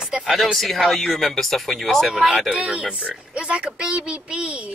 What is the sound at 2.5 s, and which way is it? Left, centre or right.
A woman's voice, right.